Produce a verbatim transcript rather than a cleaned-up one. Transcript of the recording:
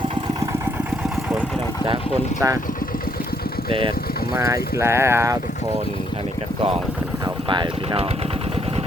ฝนพี่น้องจ้าฝนจ้า แดดมาอีกแล้วทุกคนทางนี้กระกองกันเข้าไปพี่น้อง